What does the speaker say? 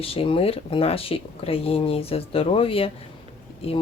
Мир в нашій Україні, і за здоров'я. І